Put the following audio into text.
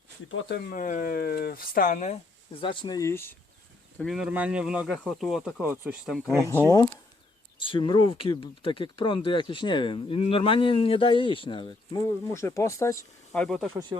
I potem wstanę, zacznę iść, to mi normalnie w nogach o tu o tak o coś tam kręci. Oho. Czy mrówki, tak jak prądy jakieś, nie wiem. I normalnie nie daje iść nawet. Muszę postać albo tak się.